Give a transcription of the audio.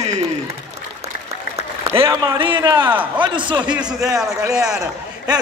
É a Marina, olha o sorriso dela, galera. É.